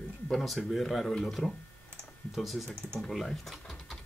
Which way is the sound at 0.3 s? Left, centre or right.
Centre.